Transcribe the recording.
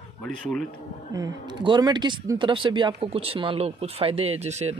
बड़ी सहूलत। गवर्नमेंट की तरफ से भी आपको कुछ मान लो कुछ फ़ायदे है जैसे?